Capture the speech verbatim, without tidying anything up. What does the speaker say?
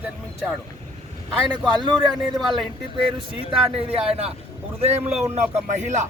జన్మించాడు. ఆయనకు అల్లూరి అనేది వాళ్ళ ఇంటి పేరు, సీత అనేది ఆయన హృదయంలో ఉన్న ఒక మహిళ.